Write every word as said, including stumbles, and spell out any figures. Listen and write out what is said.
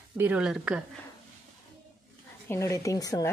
பீரோவில் இருக்க என்னுடைய திங்ஸுங்க.